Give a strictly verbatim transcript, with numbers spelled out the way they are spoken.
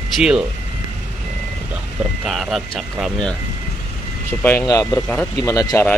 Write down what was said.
Kecil. Udah berkarat cakramnya. Supaya nggak berkarat gimana caranya?